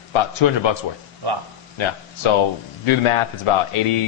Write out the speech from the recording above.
About $200 worth. Wow. Yeah. So do the math. It's about 80.